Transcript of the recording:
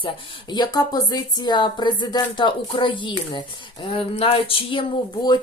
Яка позиція президента України? На чиєму боці?